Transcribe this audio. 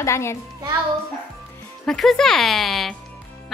Daniel. Ciao. Ma cos'è?